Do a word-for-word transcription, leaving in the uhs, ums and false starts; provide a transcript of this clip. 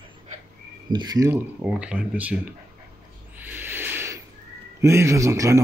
Nicht viel, aber ein klein bisschen. Nee, für so ein kleiner.